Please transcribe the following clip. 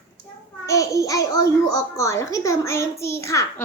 A E I O U ออกก่อนแล้วค่อยเติม ing ค่ะ